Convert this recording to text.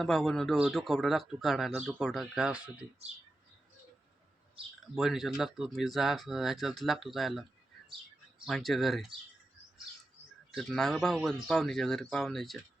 भावानं दुखवटा लागतो काढायला, दुखवटा काय असतो ते बहिणीच्या लागतो, मी जा असं ह्याच्यात लागतो जायला माझ्या घरी. तर नाव भाऊ पाहुण्याच्या घरी, पाहुण्याच्या.